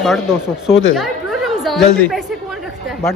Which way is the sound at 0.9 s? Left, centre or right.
Centre.